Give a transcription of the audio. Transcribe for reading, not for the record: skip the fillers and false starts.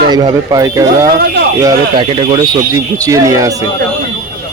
এইভাবে পাইকাররা এভাবে প্যাকেটে করে সবজি গুছিয়ে নিয়ে আসে।